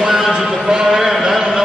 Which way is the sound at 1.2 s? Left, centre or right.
Centre.